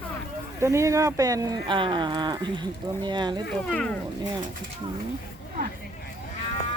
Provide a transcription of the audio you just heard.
ตัวนี้ก็เป็น ตัวเมียหรือตัวผู้เนี่ย